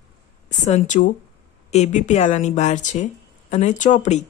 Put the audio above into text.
સંચો એ બી પ્યાલાની બહાર છે અને ચોપડી.